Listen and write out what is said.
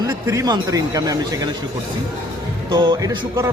Only 3 মান্থের ইনকামে আমি সেখানে show করছি। তো এটা শো করার।